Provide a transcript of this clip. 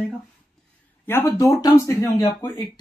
जाएगा। यहाँ पर दो टर्म्स दिख रहे होंगे आपको, एक।